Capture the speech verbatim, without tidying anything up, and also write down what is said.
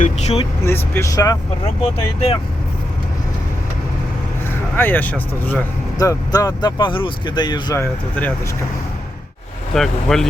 Чуть-чуть, не спеша, робота йде. А я сейчас тут вже до, до, до погрузки доезжаю тут рядышком. Так, блин.